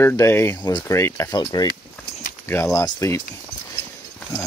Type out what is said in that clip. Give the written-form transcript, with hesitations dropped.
Third day was great. I felt great. Got a lot of sleep.